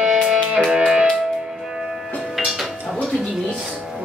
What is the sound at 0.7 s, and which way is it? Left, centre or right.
Music, right.